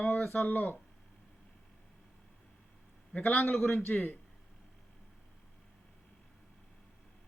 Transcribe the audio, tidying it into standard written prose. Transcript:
సమావేశాల్లో వికలాంగుల గురించి.